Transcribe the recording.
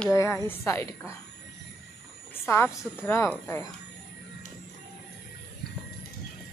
गया इस साइड का साफ सुथरा हो गया।